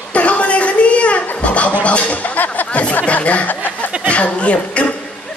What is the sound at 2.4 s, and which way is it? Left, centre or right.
Music, left.